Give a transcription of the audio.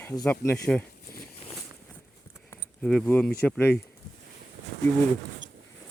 Zapnę się, żeby było mi cieplej i